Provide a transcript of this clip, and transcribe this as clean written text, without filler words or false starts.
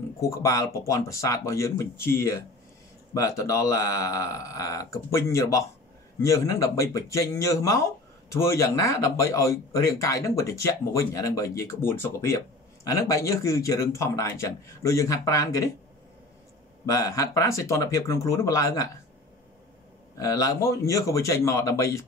ខួរក្បាលប្រព័ន្ធប្រសាទរបស់យើងបញ្ជា បាទ ទៅដល់ក្រពេញរបស់ញើសហ្នឹង ដើម្បីបញ្ចេញញើសមកធ្វើយ៉ាងណាដើម្បីឲ្យរាងកាយហ្នឹងវាត្រជាក់មកវិញ។ អាហ្នឹងបើនិយាយក្បួនសុខភាព អាហ្នឹងបែកញើសគឺជារឿងធម្មតាអញ្ចឹង ដូចយើងហាត់ប្រាណគេនេះ បាទ ហាត់ប្រាណសីតុណ្ហភាពក្នុងខ្លួននោះវាឡើងមក ញើសក៏វាចេញមកដើម្បី